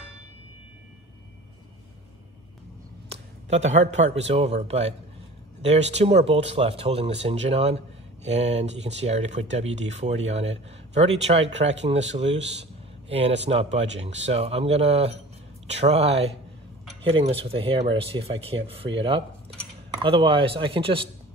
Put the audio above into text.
Thought the hard part was over, but there's two more bolts left holding this engine on, and you can see I already put WD-40 on it. I've already tried cracking this loose and it's not budging. So I'm gonna try hitting this with a hammer to see if I can't free it up. Otherwise, I can just